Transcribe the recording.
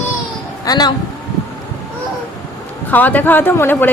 নাও, খাওয়াতে খাওয়াতে মনে পড়ে।